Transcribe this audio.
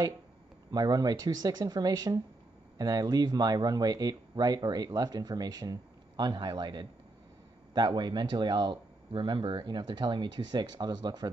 My runway 26 information, and then I leave my runway 8 right or 8 left information unhighlighted. That way, mentally, I'll remember, you know, if they're telling me 26, I'll just look for